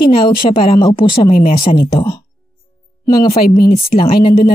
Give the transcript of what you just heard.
Tinawag siya para maupo sa may mesa nito. Mga 5 minutes lang ay nandun na.